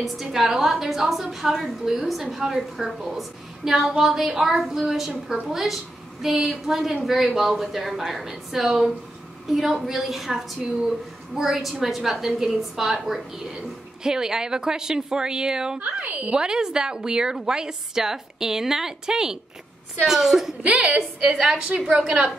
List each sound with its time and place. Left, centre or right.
0.0 s a woman's voice: centre
15.8 s a woman's voice: right
16.3 s a woman's voice: centre
20.6 s a woman's voice: right